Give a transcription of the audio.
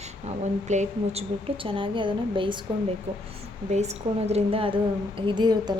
ಒಂದು ಪ್ಲೇಟ್ ಮುಚ್ಚಿಬಿಟ್ಟು ಚೆನ್ನಾಗಿ ಅದನ್ನು ಬೇಯಿಸ್ಕೊಳ್ಬೇಕು. ಬೇಯಿಸ್ಕೊಳೋದ್ರಿಂದ ಅದು ಇದಿರುತ್ತಲ್ಲ.